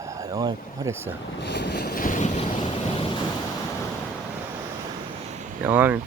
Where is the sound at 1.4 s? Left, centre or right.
Left.